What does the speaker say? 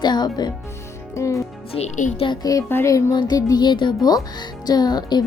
হবে। যে এইটাকে এবার এর মধ্যে দিয়ে দেবো।